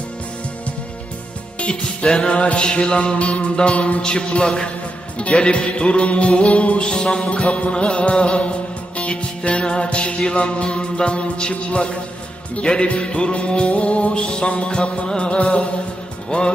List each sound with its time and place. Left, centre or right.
1.6 s music: left
4.0 s music: left
16.3 s speech: left